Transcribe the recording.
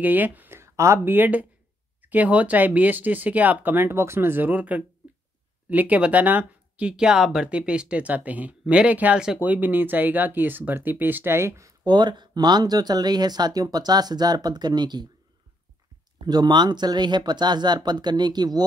गई है। आप बीएड के हो चाहे बीएसटीसी के, आप कमेंट बॉक्स में ज़रूर लिख के बताना कि क्या आप भर्ती पे स्टे चाहते हैं। मेरे ख्याल से कोई भी नहीं चाहेगा कि इस भर्ती पे स्टे आए। और मांग जो चल रही है साथियों 50,000 पद करने की, जो मांग चल रही है 50,000 पद करने की, वो।